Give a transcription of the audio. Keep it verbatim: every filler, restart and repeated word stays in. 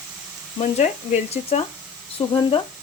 म्हणजे वेलचीचा सुगंध.